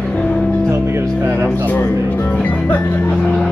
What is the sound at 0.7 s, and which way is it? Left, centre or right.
Music, right.